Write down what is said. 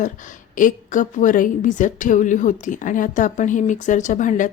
1 cup Varai भिजत ठेवली होती आणि आता आपण हे मिक्सरच्या भांड्यात.